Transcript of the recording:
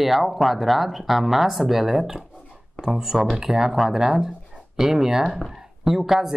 Qa ao quadrado, a massa do elétron, então sobra Qa quadrado, MA, e o K0.